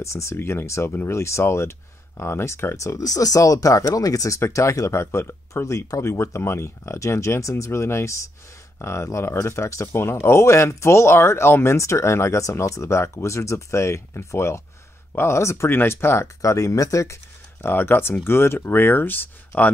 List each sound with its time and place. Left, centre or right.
0.0 s speech: left
16.3 s speech: left